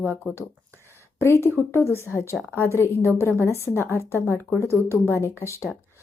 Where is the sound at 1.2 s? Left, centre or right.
Left.